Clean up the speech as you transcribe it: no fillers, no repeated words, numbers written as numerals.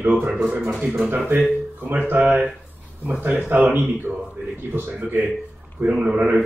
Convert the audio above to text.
Luego para el profe Martín, preguntarte cómo está el estado anímico del equipo, sabiendo que pudieron lograr la